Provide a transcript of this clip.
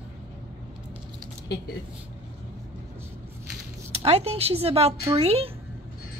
I think she's about 3.